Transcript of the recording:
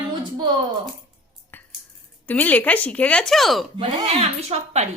মুছবো। তুমি লেখা শিখে গেছো? বলে হ্যাঁ, আমি সব পারি।